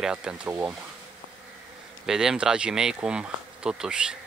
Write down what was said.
Creat pentru om. Vedem, dragii mei, cum totuși